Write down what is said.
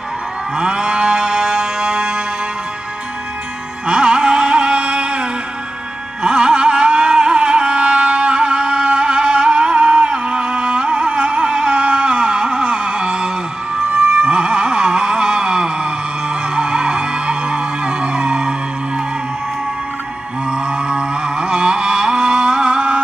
(no speech)